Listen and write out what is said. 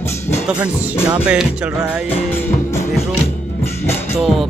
तो फ्रेंड्स यहाँ पे चल रहा है ये देख लो। तो।